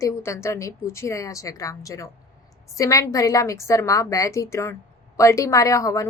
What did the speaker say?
તેવું તંત્રને પૂછી રહ્યા છે ગ્રામજનો. સિમેન્ટ ભરેલા મિક્સરમાં 2થી 3 પલટી માર્યા હોવાનું.